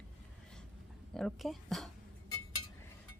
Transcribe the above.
이렇게.